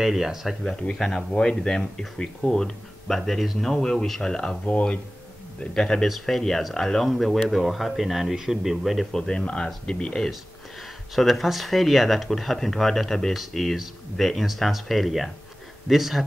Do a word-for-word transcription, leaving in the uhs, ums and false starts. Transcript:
Failure such that we can avoid them if we could, but there is no way we shall avoid the database failures. Along the way they will happen, and we should be ready for them as D B As. So the first failure that could happen to our database is the instance failure. This happens.